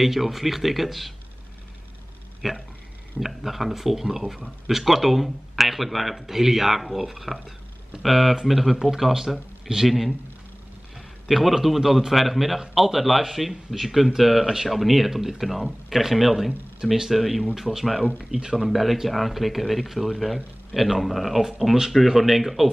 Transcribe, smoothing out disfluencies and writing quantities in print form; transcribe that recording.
Beetje over vliegtickets. Ja, daar gaan de volgende over. Dus kortom, eigenlijk waar het het hele jaar al over gaat. Vanmiddag weer podcasten. Zin in. Tegenwoordig doen we het altijd vrijdagmiddag. Altijd livestream. Dus je kunt, als je abonneert op dit kanaal, krijg je een melding. Tenminste, je moet volgens mij ook iets van een belletje aanklikken. Weet ik veel hoe het werkt. En dan, of anders kun je gewoon denken, oh,